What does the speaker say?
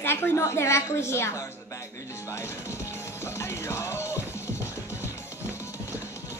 Exactly not directly here. Sunflowers in the back, they're just vibing.